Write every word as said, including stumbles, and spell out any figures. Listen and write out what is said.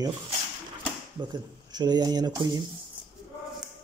Yok. Bakın şöyle yan yana koyayım.